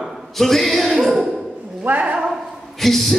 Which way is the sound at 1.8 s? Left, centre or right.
Right.